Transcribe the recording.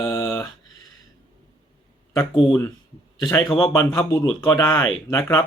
ตระกูลจะใช้คำว่าบรรพบุรุษก็ได้นะครับ